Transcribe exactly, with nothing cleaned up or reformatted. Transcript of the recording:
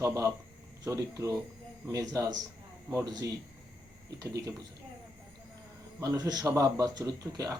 স্বভাব, চরিত্র, মেজাজ, মর্জি ইত্যাদিকে বোঝায়। মানুষের স্বভাব বা চরিত্রকে।